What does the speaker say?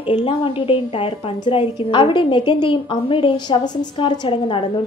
എല്ലാ വണ്ടിയുടെയും ടയർ പഞ്ചറായിരിക്കുന്നത്. അവിടെ മെഗന്റെയും അമ്മയുടെയും ശവസംസ്കാര ചടങ്ങ്.